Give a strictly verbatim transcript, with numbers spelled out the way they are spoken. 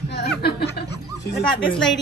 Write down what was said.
What about this lady?